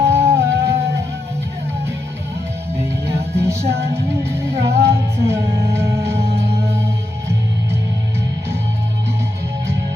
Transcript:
ในยามที่ฉันรักเธอ